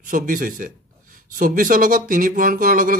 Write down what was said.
24 হৈছে। 24ৰ লগত 3 পূৰণ কৰাৰ লগে লগে।